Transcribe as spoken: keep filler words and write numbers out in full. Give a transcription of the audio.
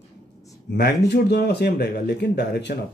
Magnitude दोनों का same रहेगा लेकिन डायरेक्शन।